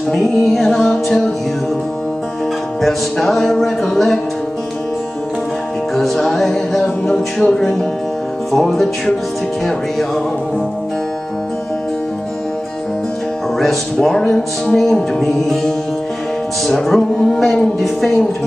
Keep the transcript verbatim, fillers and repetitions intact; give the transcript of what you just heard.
Me and I'll tell you the best I recollect, because I have no children for the truth to carry on. Arrest warrants named me, and several men defamed.